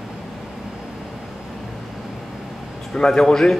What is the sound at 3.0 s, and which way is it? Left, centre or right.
Speech, centre.